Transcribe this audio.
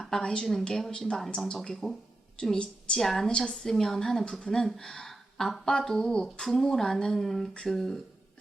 아빠가 해주는 게 훨씬 더 안정적이고, 좀 잊지 않으셨으면 하는 부분은 아빠도 부모라는 그